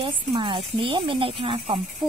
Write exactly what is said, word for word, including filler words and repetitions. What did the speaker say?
ស្មើគ្នាមានន័យថាកម្ព